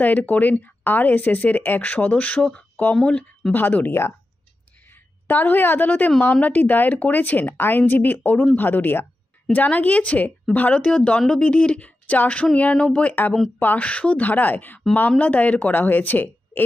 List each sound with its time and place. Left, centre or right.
0.0 s speech: left
3.5 s speech: left
5.3 s speech: left